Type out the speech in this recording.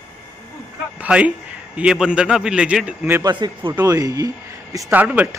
भाई ये बंदर ना अभी लेजिट मेरे पास एक फोटो होएगी, इस तार पे बैठा।